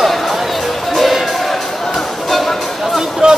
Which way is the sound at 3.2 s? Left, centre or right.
Right.